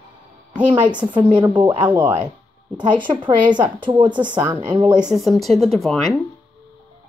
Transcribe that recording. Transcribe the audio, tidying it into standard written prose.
He makes a formidable ally. He takes your prayers up towards the sun and releases them to the divine.